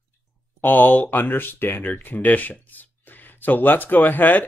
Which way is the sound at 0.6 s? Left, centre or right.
Left.